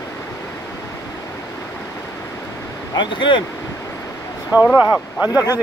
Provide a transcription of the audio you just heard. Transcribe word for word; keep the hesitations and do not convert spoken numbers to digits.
عبد الكريم. الصحة والراحة عندك.